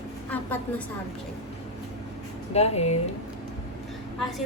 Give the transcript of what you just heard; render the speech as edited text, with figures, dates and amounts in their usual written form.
Apat na subject. Dahil? Kasi